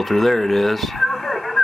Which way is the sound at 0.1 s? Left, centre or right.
Centre.